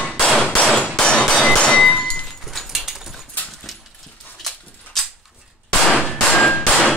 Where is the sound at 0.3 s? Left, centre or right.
Centre.